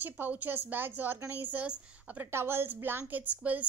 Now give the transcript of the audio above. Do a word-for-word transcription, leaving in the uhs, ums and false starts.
Pouches, packs, organisers, அப்புறம் towels, blankets, குவில்ட்ஸ்.